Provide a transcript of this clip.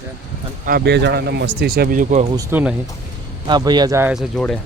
અને આ બે જણાને મસ્તી છે, બીજું કોઈ હુસતું નહીં. આ ભૈયા જાય છે જોડે.